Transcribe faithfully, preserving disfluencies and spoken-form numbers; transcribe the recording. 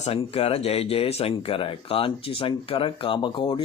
Sankara Jaya Jaya Sankara, Kanchi Sankara Kamakoti.